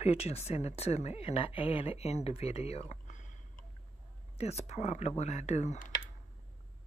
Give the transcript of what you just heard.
Picture and send it to me, and I add it in the video. That's probably what I do.